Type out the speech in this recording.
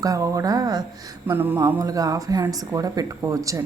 కూడా మనం మామూలుగా హాఫ్ హ్యాండ్స్ కూడా పెట్టుకోవచ్చు.